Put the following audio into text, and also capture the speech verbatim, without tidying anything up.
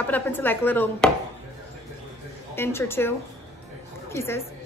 Chop it up into like little inch or two pieces.